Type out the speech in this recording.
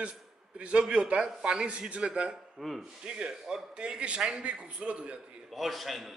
Preserve भी होता है, पानी सींच लेता है, ठीक है, और तेल की शाइन भी खूबसूरत हो जाती है। बहुत शाइन हो।